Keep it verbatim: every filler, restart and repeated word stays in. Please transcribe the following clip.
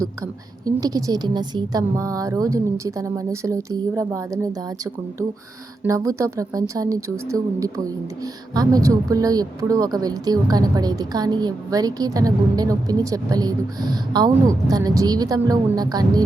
దుఃఖం. ఇంటికి చేరిన సీతమ్మ ఆ రోజు నుంచి తన మనసులో తీవ్ర బాధను దాచుకుంటూ, నవ్వుతో ప్రపంచాన్ని చూస్తూ ఉండిపోయింది. ఆమె చూపుల్లో ఎప్పుడూ ఒక వెలితి కనపడేది. కానీ ఎవ్వరికీ తన గుండె నొప్పిని చెప్పలేదు. అవును, తన జీవితంలో ఉన్న కన్నీళ్లు.